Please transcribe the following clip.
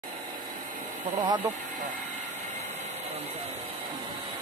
पकड़ो हाथ दो।